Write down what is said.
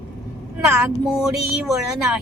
नागमोडी वळण.